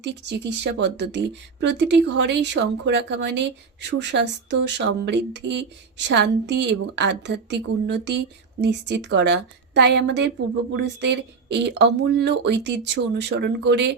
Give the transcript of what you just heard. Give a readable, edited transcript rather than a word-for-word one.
চিকিৎসা পদ্ধতি। প্রতিটি ঘরেই শঙ্খ রাখা মানে সুস্বাস্থ্য, সমৃদ্ধি, শান্তি এবং আধ্যাত্মিক উন্নতি নিশ্চিত করা। তাই আমাদের পূর্বপুরুষদের এই অমূল্য ঐতিহ্য অনুসরণ করে।